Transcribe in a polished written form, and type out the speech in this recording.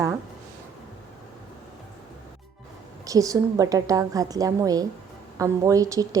खिसून बटाटा घातल्यामुळे आंबोळीची.